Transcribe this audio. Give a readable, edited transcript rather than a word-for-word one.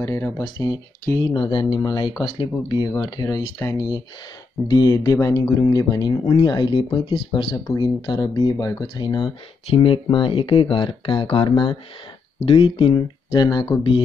गरेर बसेँ। केही नजान्ने मलाई कसले पो बिहे गर्थ्यो र, स्थानीय देवानी गुरुङले भनिन्। उनी अहिले 35 वर्ष पुगिन् तर बिहे भएको छैन। छिमेकमा एकै घरमा दुई तीन जनाको बिहे।